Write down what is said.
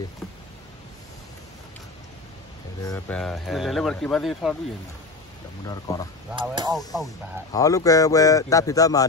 ဟဲ လဲၤလၢပှၤက့ၤဘၣ်သ့ၣ်ထီၣ်ဒူၣ်ယဲန့ၣ် တမူဒီးတကိးနီၤ, ဟီလိာ်ကွဲဝဲတၢ်ဖံးတၢ်မၤ.